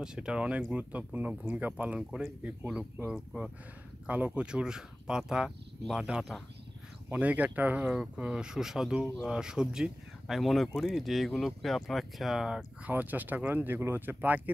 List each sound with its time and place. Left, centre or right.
0.0 s speech: centre
4.4 s speech: centre
7.1 s speech: right; by 12.5 s centre
12.8 s speech: right